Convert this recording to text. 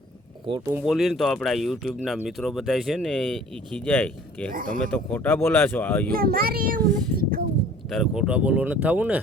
ખોટું બોલીએ ને તો આપણા યુટ્યુબના મિત્રો બધા છે ને એ ખીજાય કે તમે તો ખોટા બોલા છો આ યુગ. મારે એવું નથી કહું. તારે ખોટા બોલવો નથી થવું ને.